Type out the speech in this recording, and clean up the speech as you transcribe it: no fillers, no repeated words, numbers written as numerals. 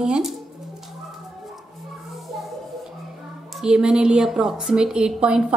है। ये मैंने लिया अप्रॉक्सीमेट 8.5।